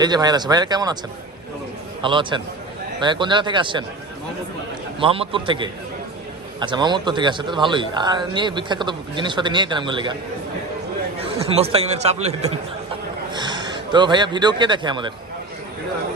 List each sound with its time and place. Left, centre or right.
0.0 s a man's voice: centre
2.0 s a man's voice: centre
4.9 s a man's voice: centre
11.4 s a man's voice: centre